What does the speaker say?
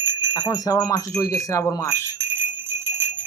এখন শ্রাবণ মাস চলছে, শ্রাবণ মাস।